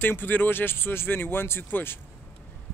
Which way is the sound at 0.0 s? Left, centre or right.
Left.